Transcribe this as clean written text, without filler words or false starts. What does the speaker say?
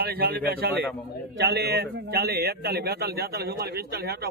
40 40 રૂપિયા, 40 40 40, 41, 42, 43, 44, 45, 45.